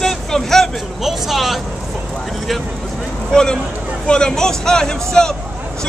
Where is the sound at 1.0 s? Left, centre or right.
Centre.